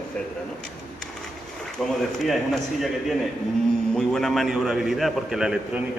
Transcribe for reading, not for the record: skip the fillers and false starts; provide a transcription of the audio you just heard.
Etcétera, ¿no? Como decía, es una silla que tiene muy buena maniobrabilidad porque la electrónica